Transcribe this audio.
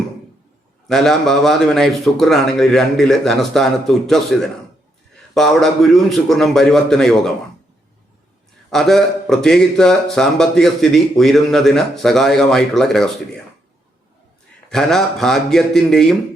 നാലാം ഭാവാധിപനായി ശുക്രനാണെങ്കിൽ 2-ല് ധനസ്ഥാനത്ത് ഉച്ചസ്ഥിതനാണ്. അപ്പോൾ അവിടെ ഗുരുവും ശുക്രനും പരിവർത്തന യോഗമാണ്. അത് പ്രത്യേകിച്ച് സാമ്പത്തിക സ്ഥിതി ഉയരുന്നതിന് സഹായകമായിട്ടുള്ള ഗ്രഹസ്ഥിതിയാണ്. ധനഭാഗ്യത്തിന്റെയും